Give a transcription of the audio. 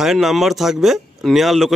ভাইয়ের নাম্বার থাকবে, নেয়ার লোকেশন।